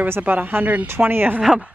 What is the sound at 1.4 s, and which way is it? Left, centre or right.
Speech, centre.